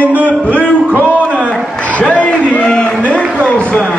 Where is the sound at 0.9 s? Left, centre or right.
Right.